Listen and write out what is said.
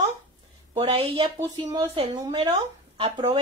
Por ahí ya pusimos el número.